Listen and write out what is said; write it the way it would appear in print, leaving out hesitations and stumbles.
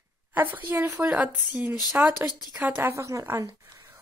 Einfach hier eine Full Art ziehen. Schaut euch die Karte einfach mal an.